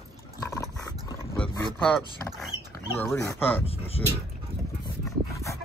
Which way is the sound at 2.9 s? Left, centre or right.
Centre.